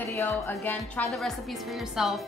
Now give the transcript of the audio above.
Video. Again, try the recipes for yourself.